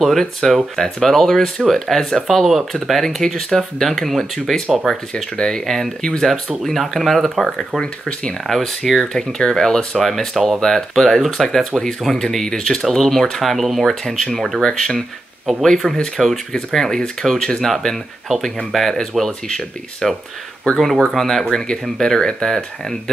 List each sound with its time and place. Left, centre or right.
0.2 s speech: centre
4.6 s speech: centre
5.1 s speech: centre
8.1 s speech: left
8.5 s speech: centre
17.6 s speech: centre
21.5 s speech: centre